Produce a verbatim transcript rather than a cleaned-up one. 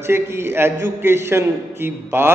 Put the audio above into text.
बच्चे की एजुकेशन की बात।